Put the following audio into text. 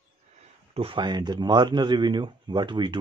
To find the marginal revenue, what we do.